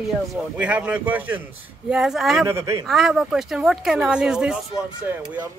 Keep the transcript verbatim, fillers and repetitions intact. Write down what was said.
We have no questions. We've Yes, I have. never been. I have a question. What canal is this? That's what I'm saying. We have.